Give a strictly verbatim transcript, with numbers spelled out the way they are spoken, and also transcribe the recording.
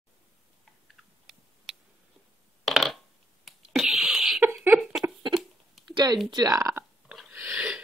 Good job.